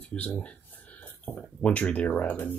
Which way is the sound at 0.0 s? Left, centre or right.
Centre.